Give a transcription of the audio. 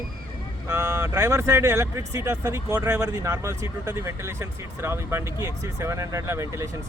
Driver side electric seat వస్తుంది, కో డ్రైవర్ది normal seat ఉంటుంది. Ventilation seats రావు ఈ బండికి. XUV 700లో ventilation.